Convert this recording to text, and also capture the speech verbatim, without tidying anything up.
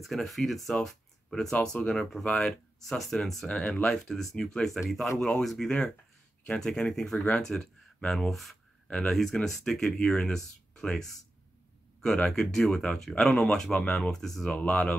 It's going to feed itself, but it's also going to provide sustenance and, and life to this new place that he thought would always be there. You can't take anything for granted, Manwolf. And uh, he's going to stick it here in this place. Good, I could deal without you. I don't know much about Manwolf. This is a lot of